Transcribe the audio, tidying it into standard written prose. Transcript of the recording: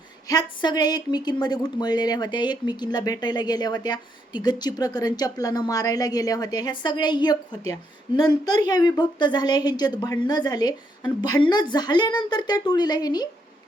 ह्याच सगळ्या एकमेकींमध्ये घुटमळलेल्या होत्या, एकमेकींना भेटायला गेल्या होत्या, ती गच्ची प्रकरण चपलानं मारायला गेल्या होत्या, ह्या सगळ्या एक होत्या. नंतर ह्या विभक्त झाल्या, ह्यांच्यात भांडणं झाले आणि भांडणं झाल्यानंतर त्या टोळीला ह्यांनी.